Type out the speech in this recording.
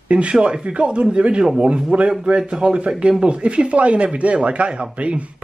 In short, if you've got one of the original ones, would I upgrade to Hall Effect gimbals? If you're flying every day like I have been,